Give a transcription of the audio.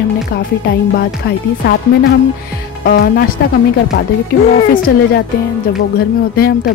हमने काफ़ी टाइम बाद खाई थी। साथ में ना हम नाश्ता कम ही कर पाते हैं क्योंकि वो ऑफिस चले जाते हैं, जब वो घर में होते हैं हम तब।